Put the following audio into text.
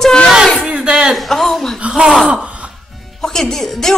Yes, he's dead. Oh my god. Okay, there.